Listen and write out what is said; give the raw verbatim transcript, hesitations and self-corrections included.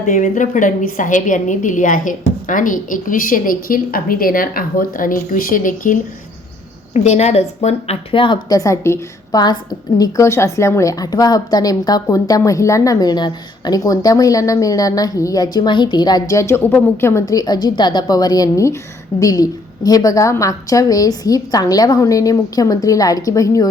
देवेंद्र फडणवीस साहेब यांनी दिली आहे आणि एकवीसशे देखील आम्ही देणार आहोत आणि एकवीसशे देखील देणारच, पण आठव्या हप्त्यासाठी पाच निकष असल्यामुळे आठवा हप्ता नेमका कोणत्या महिलांना मिळणार आणि कोणत्या महिलांना मिळणार नाही याची माहिती राज्याचे उपमुख्यमंत्री अजितदादा पवार यांनी दिली. हे बघा, मागच्या वेळेस ही चांगल्या भावनेने मुख्यमंत्री लाडकी बहीण.